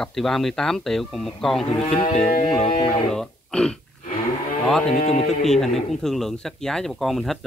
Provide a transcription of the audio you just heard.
Cặp thì 38 triệu, còn một con thì 19 triệu, muốn lựa con nào lựa. Đó thì nói chung là tất nhiên hình em cũng thương lượng sát giá cho bà con mình hết.